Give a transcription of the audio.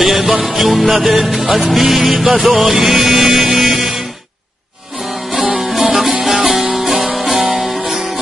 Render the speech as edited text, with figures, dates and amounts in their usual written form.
یه وقت جون نده از بی غذایی.